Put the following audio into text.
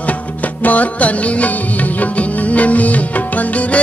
මා තනි වී හිඳින්නෙමි අඳුරේ.